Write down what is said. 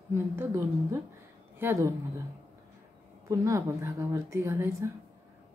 नंतर दोनमधून ह्या दोनमधून पुन्हा आपण धागा वरती घालायचा.